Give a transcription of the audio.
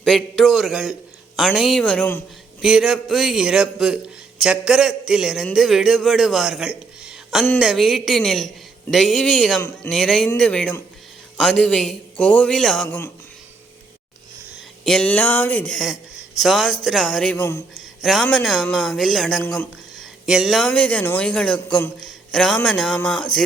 பெற்றோர்கள் அனைவரும் பிறப்பு இறப்பு சக்கரத்திலிருந்து விடுபடுவார்கள். அந்த வீட்டினில் தெய்வீகம் நிறைந்துவிடும். அதுவே கோவிலாகும். எல்லாவித சாஸ்திர அறிவும் ராமநாமாவில் அடங்கும். எல்லாவித நோய்களுக்கும் ராமநாமா.